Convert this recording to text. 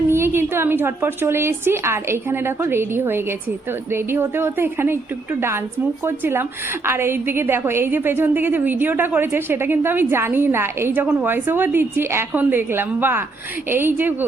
নিয়ে কিন্তু আমি ঝটপট চলে এসেছি। আর এইখানে দেখো রেডি হয়ে গেছি। তো রেডি হতে হতে এখানে একটু একটু ডান্স মুভ করছিলাম। আর এই দিকে দেখো, এই যে পেছন থেকে যে ভিডিওটা করেছে সেটা কিন্তু আমি জানি না, এই যখন ভয়েস ওভার দিচ্ছি এখন দেখলাম, বা এই যে।